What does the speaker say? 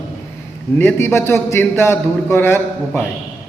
নেতিবাচক চিন্তা দূর করার উপায়।